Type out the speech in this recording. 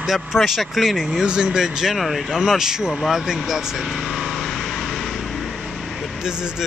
They're pressure cleaning using the generator. I'm not sure, but I think that's it. But this is the